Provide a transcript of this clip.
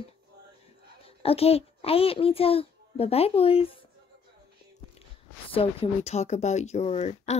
Okay, bye, Aunt Mito. Bye-bye, boys. So can we talk about your...